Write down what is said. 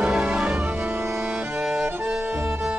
(no speech)